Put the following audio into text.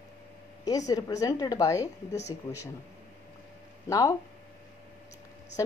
is represented by this equation. Now